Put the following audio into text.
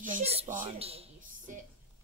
Been spawned. Should have made you sit.